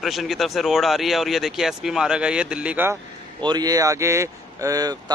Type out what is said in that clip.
Corporation की तरफ से रोड आ रही है। और ये देखिए SP मार्ग है ये दिल्ली का, और ये आगे।